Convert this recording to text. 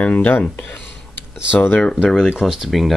And done. So they're really close to being done.